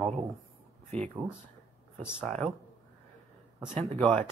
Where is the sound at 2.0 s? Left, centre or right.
Centre.